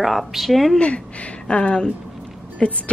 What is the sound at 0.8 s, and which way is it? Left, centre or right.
Speech, left.